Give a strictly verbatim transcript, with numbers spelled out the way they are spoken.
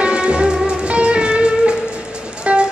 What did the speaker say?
(no speech)